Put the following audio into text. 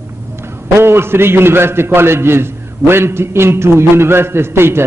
All three university colleges went into university status.